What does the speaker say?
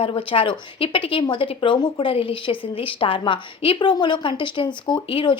వచ్చారు. ఇప్పటికే మొదటి ప్రోమో కూడా రిలీజ్ చేసింది స్టార్ మా. ఈ ప్రోమోలో కంటెస్టెంట్స్ కు ఈ రోజు